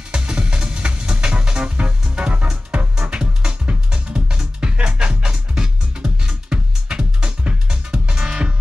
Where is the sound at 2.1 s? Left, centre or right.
Right.